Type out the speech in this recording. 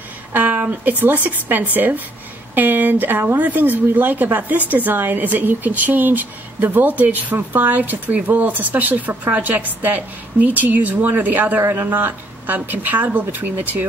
It's less expensive, and one of the things we like about this design is that you can change the voltage from 5 to 3 volts, especially for projects that need to use one or the other and are not compatible between the two.